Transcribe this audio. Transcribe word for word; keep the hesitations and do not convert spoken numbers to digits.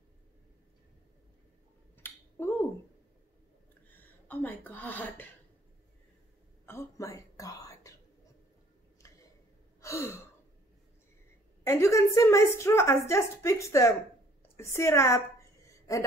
Ooh. Oh my God. Oh my God. And you can see my straw has just picked the syrup. And